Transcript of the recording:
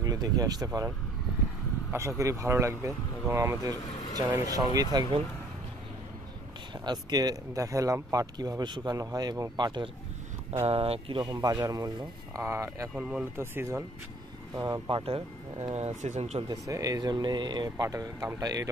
এগুলো দেখে আসতে পারেন। আশা করি ভালো লাগবে এবং আমাদের চ্যানেলের সঙ্গেই থাকবেন। আজকে দেখাইলাম পাট কিভাবে শুকানো হয় এবং পাটের কীরকম বাজার মূল্য। আর এখন মূলত সিজন, পাটের সিজন চলতেছে, এই জন্যেই পাটের দামটা।